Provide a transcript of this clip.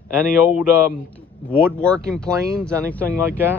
Any old woodworking planes, anything like that?